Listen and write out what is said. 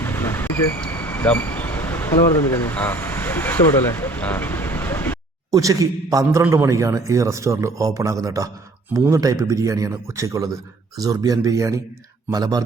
ദം. മലബാർ ദം ബിരിയാണി ഇഷ്ടപ്പെട്ടല്ലേ? ഉച്ചയ്ക്ക് 12 മണിക്കാണ് ഈ റെസ്റ്റോറൻറ്റ് ഓപ്പൺ ആകുന്നത് കേട്ടോ. 3 ടൈപ്പ് ബിരിയാണിയാണ് ഉച്ചയ്ക്കുള്ളത്. സുർബിയാൻ ബിരിയാണി, മലബാർ.